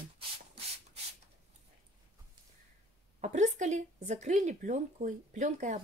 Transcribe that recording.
Опрыскали, закрыли пленкой.